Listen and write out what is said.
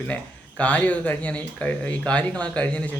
പിന്നെ കാര്യമൊക്കെ കഴിഞ്ഞ ഈ കാര്യങ്ങളൊക്കെ കഴിഞ്ഞതിന് ശേഷം.